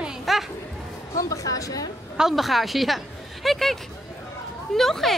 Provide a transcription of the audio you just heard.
Ah. Handbagage, hè? Handbagage, ja. Hé, kijk. Nog